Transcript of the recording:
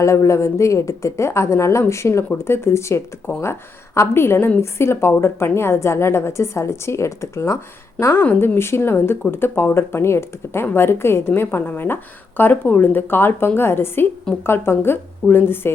அளவில் வந்து எடுத்துட்டு அதை நல்லா மிஷினில் கொடுத்து திரித்து எடுத்துக்கோங்க. அப்படி இல்லைன்னா மிக்சியில் பவுடர் பண்ணி அதை ஜல்லடை வச்சு சலிச்சு எடுத்துக்கலாம். நான் வந்து மிஷினில் வந்து கொடுத்து பவுடர் பண்ணி எடுத்துக்கிட்டேன். வறுக்க எதுவுமே பண்ண வேண்டாம். கருப்பு உளுந்து 1/4 பங்கு அரிசி, 3/4 பங்கு உளுந்து.